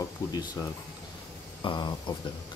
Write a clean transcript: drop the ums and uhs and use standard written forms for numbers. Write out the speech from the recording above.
Output is of the.